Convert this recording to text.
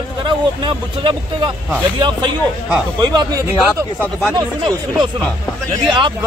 करा वो अपने आप सजा भुगतेगा। यदि आप सही हो तो कोई बात नहीं, यदि गलत आपके हिसाब से बात नहीं सुनो, सुनो, यदि आप।